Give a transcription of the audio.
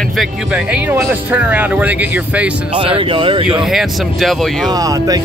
Vic Eubank. Hey, you know what? Let's turn around to where they get your face in the sun. There we go. There we go. You handsome devil, you. Ah, thank